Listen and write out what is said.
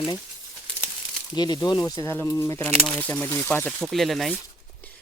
नाही. गेली 2 वर्ष झालं मित्रांनो, ह्याच्यामध्ये मी पाचट फुकलेलं नाही.